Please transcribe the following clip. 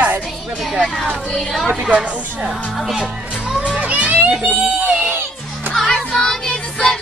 Yeah, it's really good. You'll be going, oh shit. Our song is.